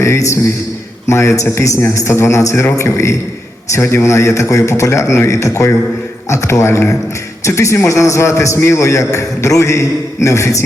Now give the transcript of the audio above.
Уявіть собі, має ця пісня 112 років, і сьогодні вона є такою популярною і такою актуальною. Цю пісню можна назвати сміло як другий неофіційний.